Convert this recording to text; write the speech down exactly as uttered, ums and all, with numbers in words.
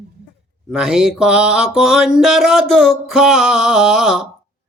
নাহি ক কন্যার দুঃখ।